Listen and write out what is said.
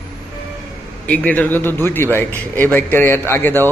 Ignitor কিন্তু দুইটি bike, এই বাইকটার অ্যাড আগে দেওয়া।